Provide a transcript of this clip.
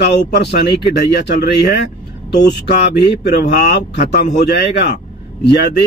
ऊपर शनि की ढैया चल रही है तो उसका भी प्रभाव खत्म हो जाएगा। यदि